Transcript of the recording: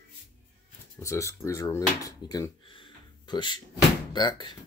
Once those screws are removed, you can push back.